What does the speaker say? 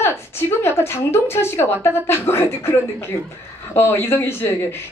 지금 약간 장동철 씨가 왔다 갔다 한 것 같은 그런 느낌. 이성희 씨에게.